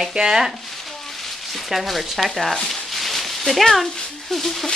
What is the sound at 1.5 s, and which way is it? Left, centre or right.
Speech, centre.